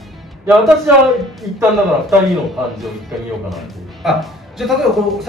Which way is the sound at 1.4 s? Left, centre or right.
Centre.